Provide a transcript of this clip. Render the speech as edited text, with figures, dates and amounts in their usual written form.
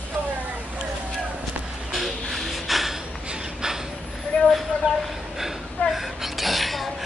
I'm dying.